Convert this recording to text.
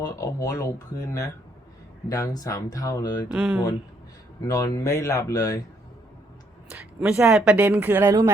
เอาหัวลงพื้นนะ ดังสามเท่าเลยทุกคน นอนไม่หลับเลย ไม่ใช่ประเด็นคืออะไรรู้ไหม